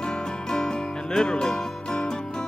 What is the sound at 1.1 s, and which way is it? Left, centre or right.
Music, centre.